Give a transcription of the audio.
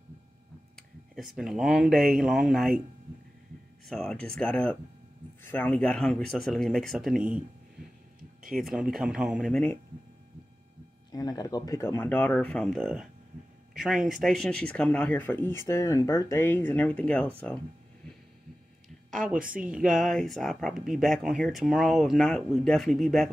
It's been a long day, long night. So I just got up, finally got hungry, so I said let me make something to eat. Kids gonna be coming home in a minute. And I gotta go pick up my daughter from the train station. She's coming out here for Easter and birthdays and everything else. So I will see you guys. I'll probably be back on here tomorrow. If not, we'll definitely be back.